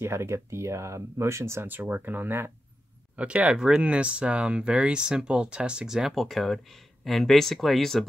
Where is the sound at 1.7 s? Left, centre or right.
Right.